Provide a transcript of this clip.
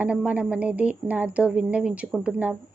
అనుమానం అనేది నాతో విన్నవించుకుంటున్నావు.